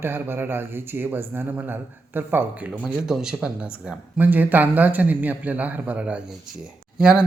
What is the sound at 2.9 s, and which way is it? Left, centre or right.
Speech, centre.